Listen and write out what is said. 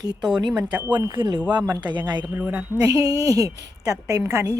คีโตนี่มันจะอ้วนขึ้นหรือว่ามันจะยังไงก็ไม่รู้นะ นี่ จัดเต็มค่ะนี่